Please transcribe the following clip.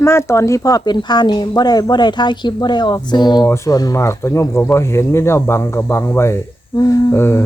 มาตอนที่พ่อเป็นพระนี่บ่ได้ถ่ายคลิปบ่ได้ออกสื่อ บ่ส่วนมากตะโยมก็บ่เห็นมีแนวบังก็บังไว้ อืม เออ